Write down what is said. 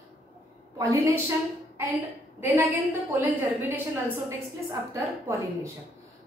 Pollination, and then again the pollen germination also takes place after pollination.